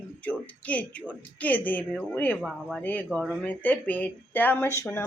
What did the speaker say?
চটকে চটকে দেবে। ওরে বাবা রে, গরমেতে পেটটা আমার সোনা।